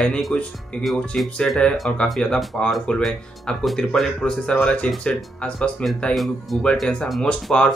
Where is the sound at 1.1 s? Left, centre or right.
Centre.